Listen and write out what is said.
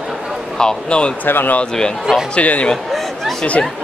好，那我采访就到这边，好，谢谢你们，谢谢。